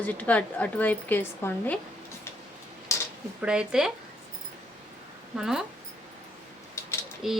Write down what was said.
ఆపోజిట్గా అటువైపుకి వేసుకోండి. ఇప్పుడైతే మనం ఈ